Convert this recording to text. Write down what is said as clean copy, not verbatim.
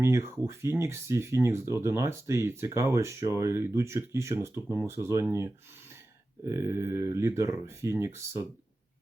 У Фініксі, Фінікс 11. І цікаво, що йдуть чутки, що в наступному сезоні лідер Фінікса.